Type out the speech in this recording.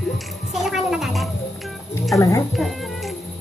Sa Ilocano nagagat. Pagmanhan?